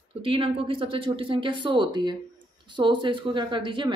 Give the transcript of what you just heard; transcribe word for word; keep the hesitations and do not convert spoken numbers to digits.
तो तीन अंकों की सबसे छोटी संख्या सौ होती है, तो सौ से इसको क्या कर दीजिए।